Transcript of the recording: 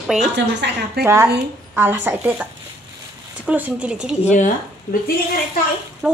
Aja masak kabeh iki. Alah saiki tak. Iku lho sing cilik-cilik ya. Iya. Lho cilik karek tok.